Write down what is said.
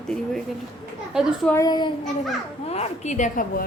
দেরি হয়ে গেল। আর দুষ্টু, আয় আয় আয়, আর কি দেখাবো আর।